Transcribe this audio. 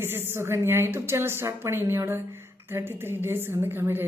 This is Sukanya. YouTube channel start பண்ணி இன்னையோட 33 days வந்து கம்ப்ளீட்.